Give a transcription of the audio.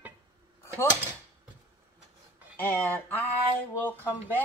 Cook, and I will come back.